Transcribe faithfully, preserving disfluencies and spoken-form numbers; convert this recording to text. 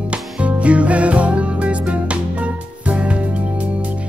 You have always been a friend.